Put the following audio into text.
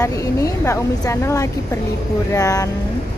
Hari ini Mbak Umi Channel lagi berliburan.